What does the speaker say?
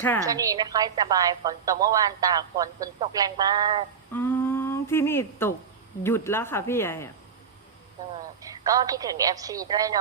ค่ะ ช่วงนี้ไม่ค่อยสบายฝนตกเมื่อวานตากฝนฝนตกแรงมาก อืมที่นี่ตกหยุดแล้วค่ะพี่ใหญ่อะ ก็คิดถึง FC ด้วยเนาะ